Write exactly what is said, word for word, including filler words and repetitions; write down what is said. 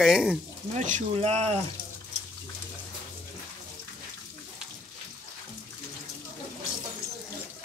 ¿Eh? Una chulada.